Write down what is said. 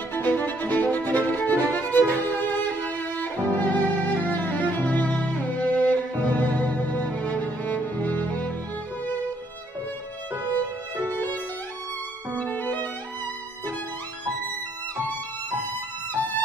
(no speech)